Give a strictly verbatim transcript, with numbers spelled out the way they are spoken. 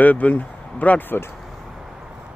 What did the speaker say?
Urban Bradford.